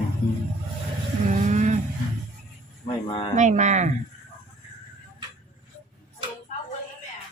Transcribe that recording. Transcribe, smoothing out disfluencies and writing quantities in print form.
ไม่มา ไม่มา